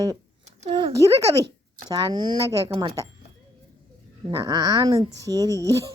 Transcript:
இரு கவி, சொன்ன கேட்க மாட்டேன் நானும். சரி.